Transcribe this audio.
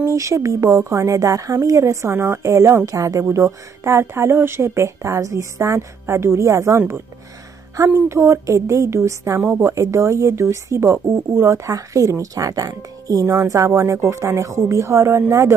همیشه بیباکانه در همه رسانه‌ها اعلام کرده بود و در تلاش بهتر زیستن و دوری از آن بود. همینطور عده‌ای دوستنما با ادعای دوستی با او، او را تحقیر می‌کردند. اینان زبان گفتن خوبی ها را.